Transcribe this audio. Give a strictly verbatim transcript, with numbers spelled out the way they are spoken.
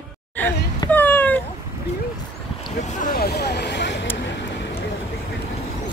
Bye.